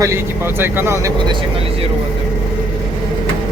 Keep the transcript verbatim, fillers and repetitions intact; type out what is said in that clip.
Типу, цей канал не буде сигналізувати.